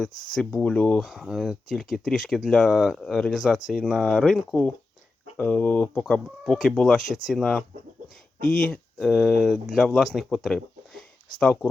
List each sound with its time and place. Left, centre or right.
0.0 s speech: centre
0.7 s speech: centre
0.9 s speech: centre
5.5 s speech: left; by 7.6 s centre
8.6 s speech: centre
11.3 s speech: centre